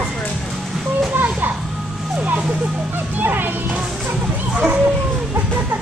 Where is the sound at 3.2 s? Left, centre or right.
Right.